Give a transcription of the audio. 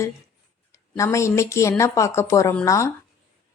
நம்ம இன்னைக்கு என்ன பார்க்க போகிறோம்னா,